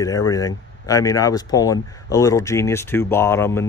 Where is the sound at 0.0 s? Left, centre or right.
Centre.